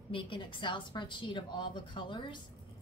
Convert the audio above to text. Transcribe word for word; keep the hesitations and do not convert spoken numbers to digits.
Make an Excel spreadsheet of all the colors.